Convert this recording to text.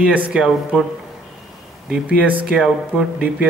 DPSK output, DPSK output, DPS.